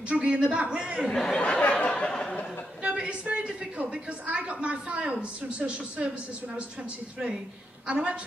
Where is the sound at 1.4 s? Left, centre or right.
Left.